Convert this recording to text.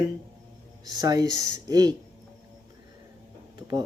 Size 8. Ito po.